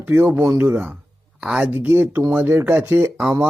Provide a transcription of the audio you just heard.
প্রিয় বন্ধুরা, আজকে তোমাদের কাছে আমার।